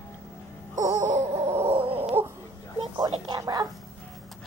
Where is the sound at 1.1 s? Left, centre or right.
Right.